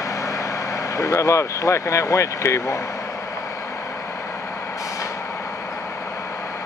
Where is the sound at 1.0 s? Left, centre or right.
Left.